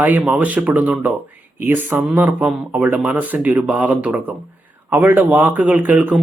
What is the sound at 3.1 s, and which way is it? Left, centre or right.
Speech, right.